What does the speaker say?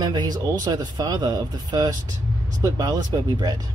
Remember, he's also the father of the first split barless bird we bred.